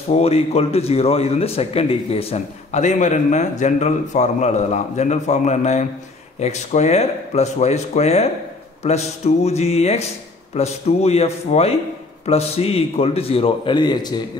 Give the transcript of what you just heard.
4 equal to 0. இது வந்து second equation. அதே மாதிரி என்ன ஜென்ரல் ஃபார்முலா எழுதலாம். ஜென்ரல் ஃபார்முலா என்ன? X square plus y square plus 2gx plus 2fy plus c equal to 0 எழுதியாச்சு.